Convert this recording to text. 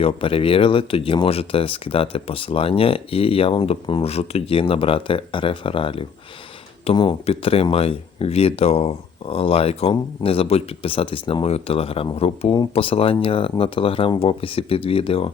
Його перевірили, тоді можете скидати посилання, і я вам допоможу тоді набрати рефералів. Тому підтримай відео лайком, не забудь підписатись на мою телеграм-групу, посилання на телеграм в описі під відео.